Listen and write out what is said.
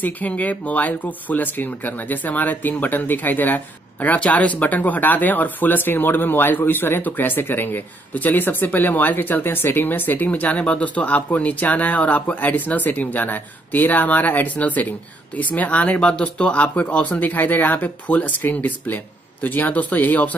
सीखेंगे मोबाइल को full screen में करना। जैसे हमारा 3 बटन दिखाई दे रहा है, अगर आप चाह रहे हो इस बटन को हटा दें और full screen mode में मोबाइल को यूज करें तो कैसे करेंगे। तो चलिए सबसे पहले मोबाइल के चलते हैं सेटिंग में। सेटिंग में जाने के बाद दोस्तों आपको नीचे आना है और आपको एडिशनल सेटिंग में जाना है। तो ये रहा हमारा एडिशनल सेटिंग। तो इसमें आने के बाद दोस्तों आपको एक ऑप्शन दिखाई देगा यहाँ पे full screen display. तो जी हाँ दोस्तों, यही ऑप्शन।